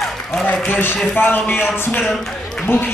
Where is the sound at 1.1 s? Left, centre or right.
Left.